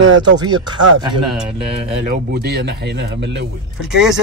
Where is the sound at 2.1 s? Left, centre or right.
Right.